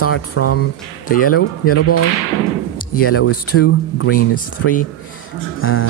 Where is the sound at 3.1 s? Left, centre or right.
Left.